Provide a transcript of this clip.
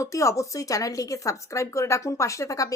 অতি অবশ্যই চ্যানেলটিকে সাবস্ক্রাইব করে রাখুন, পাশে থাকা।